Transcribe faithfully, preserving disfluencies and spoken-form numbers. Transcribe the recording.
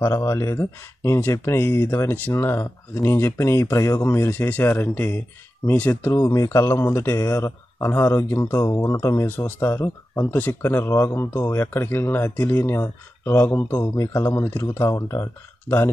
పర్వాలేదు. నేను చెప్పిన ఈ విధమైన చిన్న నేను చెప్పిన ఈ ప్రయోగం మీరు చేశారంటే మీ శత్రువు మీ కళ్ళ ముందటే అనారోగ్యంతో ఉండటం మీరు చూస్తారు. అంతు చిక్కని రోగంతో ఎక్కడికి వెళ్ళినా తెలియని రోగంతో మీ కళ్ళ ముందు తిరుగుతూ ఉంటాడు. దాని.